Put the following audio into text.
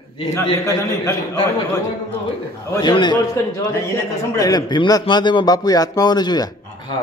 ના, દેખાતા નહીં, ખાલી અવાજ. એને તો સંભળાય. એટલે ભીમનાથ મહાદેવમાં બાપુએ આત્માઓને જોયા. હા.